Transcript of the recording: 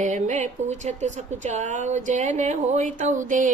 मैं पूछत सकुचाव, जै न होय तौ दे।